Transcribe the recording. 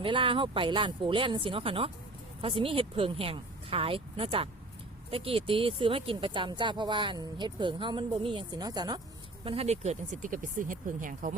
เวลาเฮาไปร้านโปแลนด์จังซี่เนาะค่ะเนาะเขาสิมีเห็ดเผิงแห้งขายเนาะจ้ะ ตะกี้ตีซื้อมากินประจำจ้าเพราะว่าอันเห็ดเผิงเฮามันบ่มีหยังสิเนาะจ้ะเนาะมันถ้าได้เกิดจังซี่ติก็ไปซื้อเห็ดเผิงแห้งเขา